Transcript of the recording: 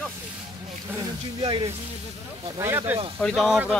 Un chin de aire. Ahorita vamos a probar.